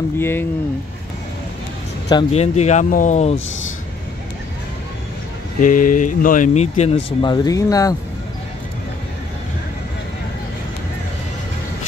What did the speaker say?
También digamos, Noemí tiene su madrina.